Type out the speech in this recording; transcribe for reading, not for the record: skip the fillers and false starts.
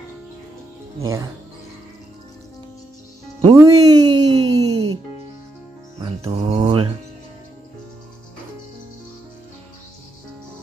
Ya. Wih, mantul.